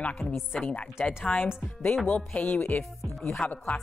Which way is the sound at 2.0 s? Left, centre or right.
Left.